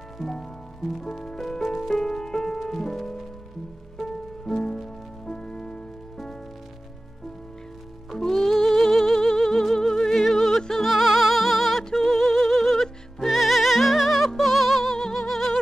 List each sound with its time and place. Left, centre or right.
0.2 s music: centre
8.1 s music: centre
11.8 s music: centre